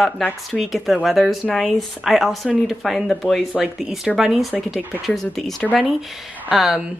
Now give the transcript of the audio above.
Up next week if the weather's nice. I also need to find the boys like the Easter Bunny so they can take pictures with the Easter Bunny.